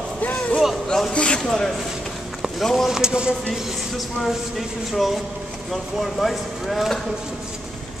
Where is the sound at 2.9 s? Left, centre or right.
Centre.